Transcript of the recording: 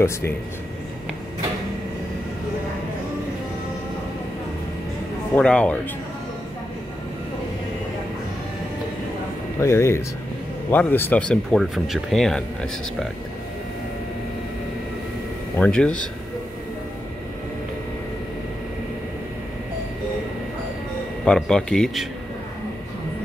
Mangosteens. $4. Look at these. A lot of this stuff's imported from Japan, I suspect. Oranges. About $1 each.